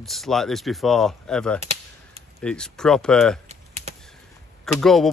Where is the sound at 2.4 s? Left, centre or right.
Centre.